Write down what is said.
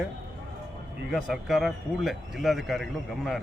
ಈಗ ಸರ್ಕಾರ ಕೂಡಲೇ ಜಿಲ್ಲಾಧಿಕಾರಿಗಳು ಗಮನ.